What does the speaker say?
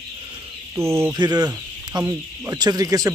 तो फिर हम अच्छे तरीके से।